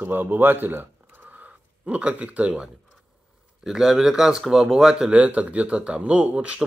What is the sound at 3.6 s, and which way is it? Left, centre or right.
Speech, centre.